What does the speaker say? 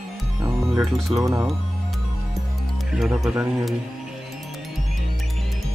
I am little slow now, ज़्यादा पता नहीं है अभी।